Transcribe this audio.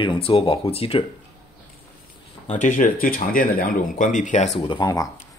这种自我保护机制。这是最常见的两种关闭 PS5 的方法。